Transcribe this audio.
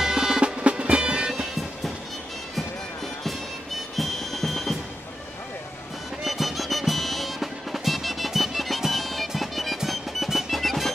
(no speech)